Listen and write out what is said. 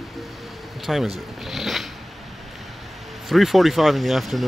What time is it? 3:45 in the afternoon.